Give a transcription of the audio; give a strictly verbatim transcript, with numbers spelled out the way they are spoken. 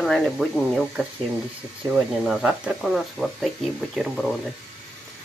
Канале Будни Милка семьдесят. Сегодня на завтрак у нас вот такие бутерброды.